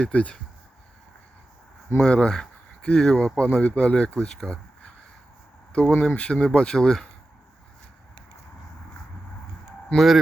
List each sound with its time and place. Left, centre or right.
0.0 s speech: left
2.0 s speech: centre
5.9 s speech: centre
9.9 s speech: centre